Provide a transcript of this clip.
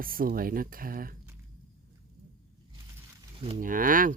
สวยนะคะ มันหยัง